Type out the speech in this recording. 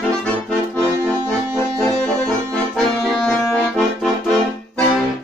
(no speech)